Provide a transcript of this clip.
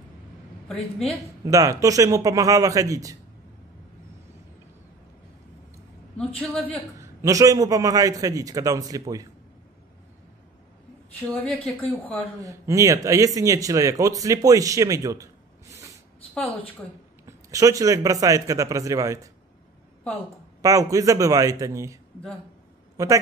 Предмет? Да, то, что ему помогало ходить. Ну, чоловік. Но что ему помогает ходить, когда он слепой? Чоловік, який ухажує. Нет, а если нет человека? Вот слепой с чем идет? З палочкою. Что человек бросает, когда прозревает? Палку. Палку и забывает о ней. Да. Вот так.